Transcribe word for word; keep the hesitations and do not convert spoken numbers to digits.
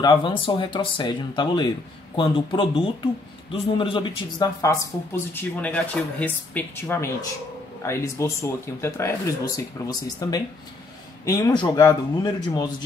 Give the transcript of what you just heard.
Avança ou retrocede no tabuleiro, quando o produto dos números obtidos na face for positivo ou negativo, respectivamente. Aí ele esboçou aqui um tetraedro, esbocei aqui para vocês também. Em uma jogada, o número de modos de